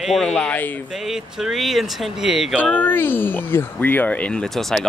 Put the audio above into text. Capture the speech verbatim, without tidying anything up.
Reporting live. Day three in San Diego. Three. We are in Little Saigon.